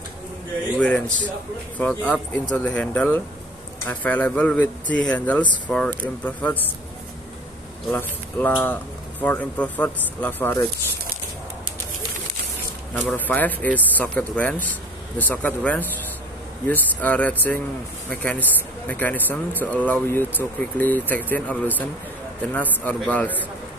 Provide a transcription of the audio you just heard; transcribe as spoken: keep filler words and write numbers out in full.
Wrench. Fold up into the handle. Available with T handles for improved la, la, for improved leverage. Number five is socket wrench. The socket wrench uses a ratcheting mechanism mechanism to allow you to quickly tighten or loosen the nuts or bolts.